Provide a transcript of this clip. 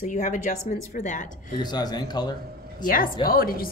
So you have adjustments for that. Bigger size and color. Yes. Yeah. Oh, did you